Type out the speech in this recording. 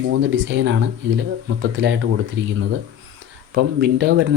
3 ഡിസൈനാണ് ഇതിൽ മൊത്തത്തിലായിട്ട് കൊടുത്തിരിക്കുന്നത്. അപ്പം വിൻഡോ വരുന്ന.